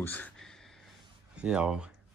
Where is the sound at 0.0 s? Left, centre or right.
Centre.